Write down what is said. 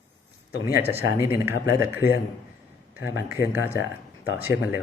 ตรงนี้อาจจะช้านิดนึงนะครับ แล้วแต่เครื่อง ถ้าบางเครื่องก็จะต่อเชื่อมกันเร็ว